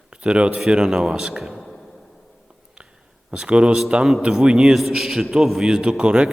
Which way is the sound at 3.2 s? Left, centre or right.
Centre.